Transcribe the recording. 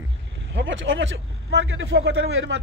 How much? How much? Man, get the fuck out of the way, the man.